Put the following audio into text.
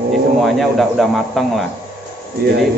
Jadi semuanya udah matang lah. Jadi